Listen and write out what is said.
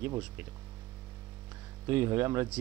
গিয়ে বসবে এরকম। তো এইভাবে আমরা যে